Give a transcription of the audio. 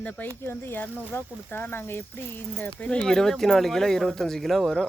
இந்த பைக்கு வந்து 200 ரூபா கொடுத்தா நாங்கள் எப்படி இந்த பெரிய 24 கிலோ 25 கிலோ வரும்.